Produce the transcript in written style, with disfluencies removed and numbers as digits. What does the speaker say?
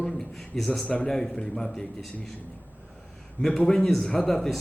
І заставляють приймати якісь рішення. Ми повинні згадати.